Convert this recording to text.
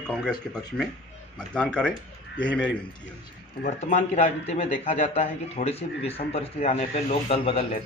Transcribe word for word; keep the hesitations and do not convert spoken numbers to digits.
कांग्रेस के पक्ष में मतदान करें, यही मेरी विनती है उनसे। वर्तमान की राजनीति में देखा जाता है कि थोड़ी सी भी विषम परिस्थिति आने पर लोग दल बदल लेते।